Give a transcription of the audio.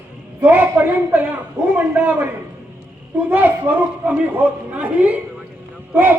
जोपर्यंत या भूमंडळावरील तुझं स्वरूप कमी होत नाही तो.